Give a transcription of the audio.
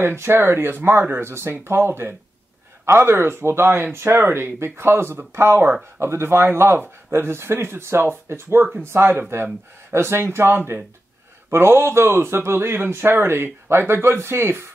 In charity as martyrs, as St. Paul did. Others will die in charity because of the power of the divine love that has finished itself, its work inside of them, as St. John did. But all those that believe in charity, like the good thief,